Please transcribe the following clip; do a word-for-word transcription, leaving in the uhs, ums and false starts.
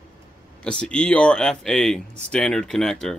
That's the E R F A standard connector.